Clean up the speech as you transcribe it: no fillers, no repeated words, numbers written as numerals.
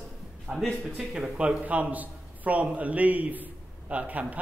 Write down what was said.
And this particular quote comes from a Leave campaign.